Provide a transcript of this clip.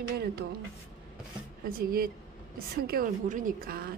또 아직 얘 성격을 모르니까.